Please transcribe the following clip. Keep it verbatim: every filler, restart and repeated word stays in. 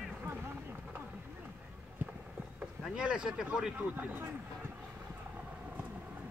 Daniele, siete fuori tutti.